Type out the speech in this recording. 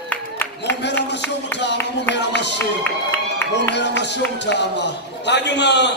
Mumpera amashyi mutama, mumpera amashyi, mumpera amashyi mutama. Hanyuma.